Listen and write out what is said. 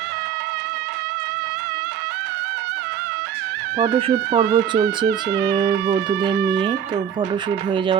Photoshoot পর্ব চলছে ছেলের বন্ধুদের নিয়ে, তো ফটোশ্যুট হয়ে যাওয়ার।